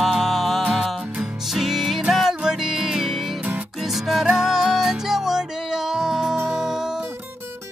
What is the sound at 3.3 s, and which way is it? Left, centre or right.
Music, right.